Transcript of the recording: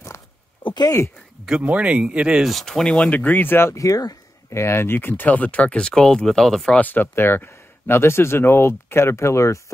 Okay, good morning. It is 21 degrees out here, and you can tell the truck is cold with all the frost up there. Now, this is an old Caterpillar.